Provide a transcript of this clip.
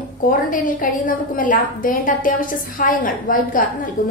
ക്വാറന്റൈനിൽ കഴിയുന്നവർക്കുമെല്ലാം വേണ്ട അത്യാവശ്യ സഹായങ്ങൾ വൈറ്റ് ഗാർഡ് നൽകുന്നു.